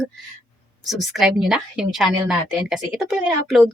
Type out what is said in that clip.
Subscribe nyo na yung channel natin kasi ito po yung ina-upload.